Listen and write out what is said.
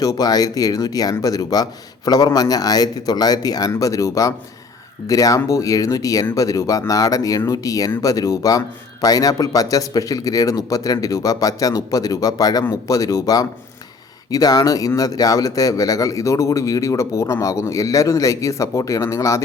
ചുവപ്പ് 1750 രൂപ, ഫ്ലവർ മഞ്ഞ 1950 രൂപ, ഗ്രാമ്പു 780 രൂപ, നാടൻ 880 രൂപ, പൈനാപ്പിൾ പച്ച സ്പെഷ്യൽ ഗ്രേഡ് 32 രൂപ, പച്ച 30 രൂപ, പഴം 30 രൂപ. ഇതാണ് ഇന്ന് രാവിലത്തെ വിലകൾ. ഇതോടുകൂടി വീഡിയോ ഇവിടെ പൂർണ്ണമാകുന്നു. എല്ലാവരും ഒന്ന് ലൈക്ക് ചെയ്ത് സപ്പോർട്ട് ചെയ്യണം. നിങ്ങൾ ആദ്യം.